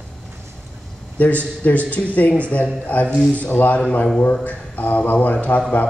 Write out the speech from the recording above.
There's two things that I've used a lot in my work I want to talk about.